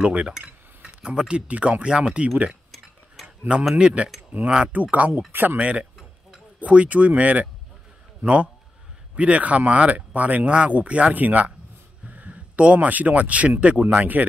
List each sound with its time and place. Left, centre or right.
0.4 s speech: centre
3.7 s speech: centre
4.3 s speech: right
5.3 s speech: right
5.6 s a man's voice: right